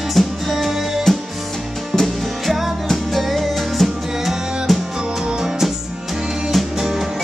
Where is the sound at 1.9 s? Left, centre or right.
Centre.